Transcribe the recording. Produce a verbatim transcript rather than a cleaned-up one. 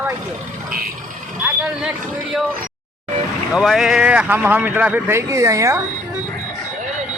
આગળ next video. તો ભાઈ, હમ હમ ટ્રાફિક થઈ ગઈ અહીંયા.